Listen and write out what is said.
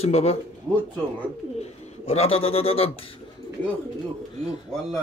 Baba? Mutlu man. Radadadadadat. Yok yok yok vallahi.